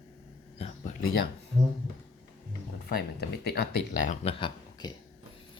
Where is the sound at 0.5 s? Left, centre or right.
Left.